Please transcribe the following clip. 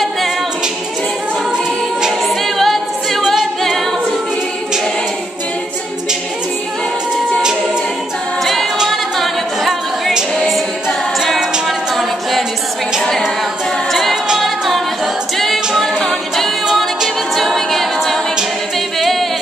Now? Say what now? Do you want it on your collard greens? Do you want it on your candy sweets now? Do you want it on your, do you want it on your, do you want to give it to me, give it to me, give it, baby?